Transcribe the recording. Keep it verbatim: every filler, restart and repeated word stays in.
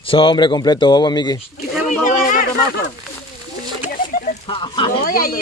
Hombre completo, vamos, Miki.